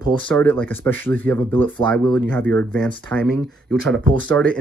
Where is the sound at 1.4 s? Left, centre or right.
Centre.